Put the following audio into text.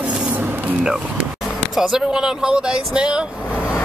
No. So is everyone on holidays now?